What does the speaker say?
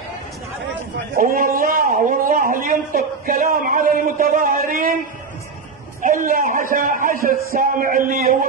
والله والله اللي ينطق كلام على المتظاهرين الا حشا السامع اللي هو.